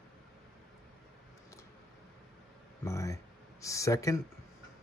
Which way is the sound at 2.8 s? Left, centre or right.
Centre.